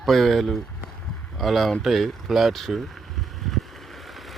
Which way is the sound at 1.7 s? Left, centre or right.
Centre.